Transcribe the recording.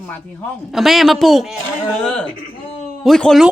มาที่ห้อง แม่มาปลุก เออ อุ้ย ขนลุก